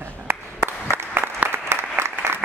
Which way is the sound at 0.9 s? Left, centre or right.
Right.